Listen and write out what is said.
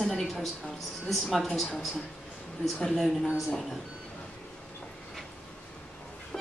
Send any postcards. So this is my postcard song, and it's called Alone in Arizona.